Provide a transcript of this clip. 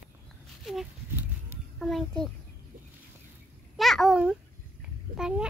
Nah, Omanci. Naung. Banyak.